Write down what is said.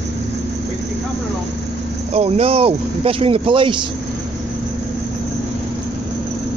With your camera on. Oh no! You best ring the police.